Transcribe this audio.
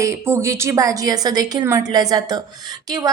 भोगीची भाजी असं देखील म्हटलं जातं किंवा.